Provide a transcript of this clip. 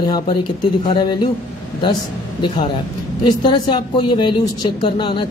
यहाँ पर ये कितनी दिखा रहा है वैल्यू, 10 दिखा रहा है। तो इस तरह से आपको ये वैल्यूज चेक करना आना।